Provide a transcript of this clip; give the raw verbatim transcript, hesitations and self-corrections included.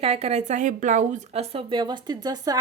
काय करायचं आहे, ब्लाऊज असं व्यवस्थित जसं.